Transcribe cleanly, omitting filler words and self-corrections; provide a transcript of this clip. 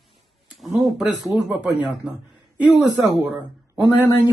Ну, пресс-служба, понятно. И у Лысогора. Он, наверное, не